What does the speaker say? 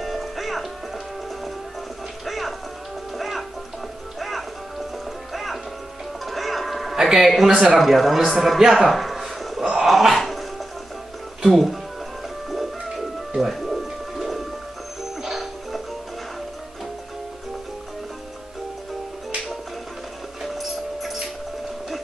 Ok, una si è arrabbiata, una si è arrabbiata. Oh. Tu. Dov'è?